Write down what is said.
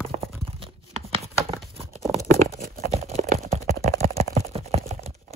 (no speech)